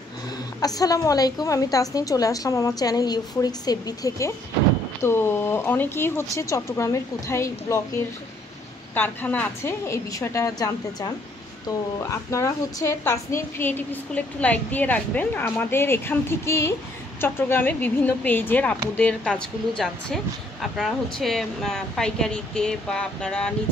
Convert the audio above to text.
আসসালামু আলাইকুম, আমি তাসনিম চলে আসলাম আমার চ্যানেল ইউফোরিক সেব্বি থেকে। তো অনেকেই হচ্ছে চট্টগ্রামের কোথায় ব্লকের কারখানা আছে এই বিষয়টা জানতে চান। তো আপনারা হচ্ছে তাসনিম ক্রিয়েটিভ স্কুলে একটু লাইক দিয়ে রাখবেন। আমাদের এখান থেকেই চট্টগ্রামে বিভিন্ন পেজের আপুদের কাজগুলো যাচ্ছে। আপনারা হচ্ছে পাইকারিতে বা আপনারা নিজে।